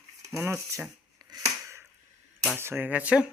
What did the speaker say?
মনে হচ্ছে। বাস হয়ে গেছে।